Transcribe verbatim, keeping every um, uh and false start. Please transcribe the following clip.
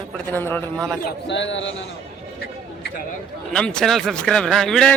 ಕೊಡ್ತೀನಿ ಅಂದ್ರೆ ನೋಡ್ರಿ ಮಾಲಕ. ನಮ್ಮ channel subscriber video.